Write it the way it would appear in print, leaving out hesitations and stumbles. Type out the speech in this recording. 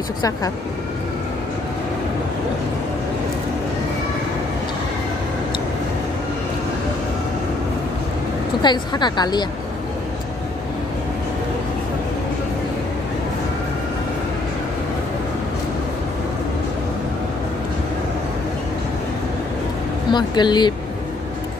Sukchakha. Thukthai saka kaliya. Mo hwnkhe lift.